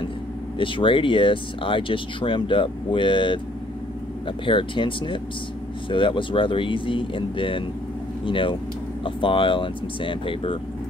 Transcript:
This radius I just trimmed up with a pair of tin snips, so that was rather easy, and then, you know, a file and some sandpaper.